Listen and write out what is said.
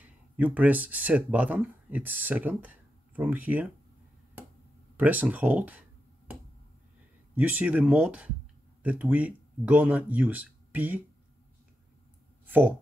You press set button, it's second from here. Press and hold. You see the mode that we gonna use, P4.